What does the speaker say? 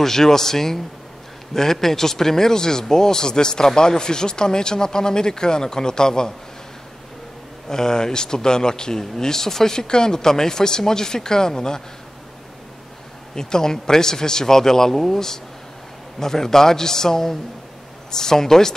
Surgiu assim, de repente. Os primeiros esboços desse trabalho eu fiz justamente na Panamericana, quando eu estava estudando aqui. E isso foi ficando também, foi se modificando, né? Então, para esse Festival de la Luz, na verdade, são dois.